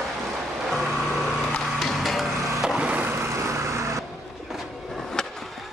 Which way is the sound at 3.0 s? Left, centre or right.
Right.